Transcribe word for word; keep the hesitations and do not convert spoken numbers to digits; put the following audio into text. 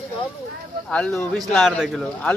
आलू वीसला अर्धा किलो. आलू.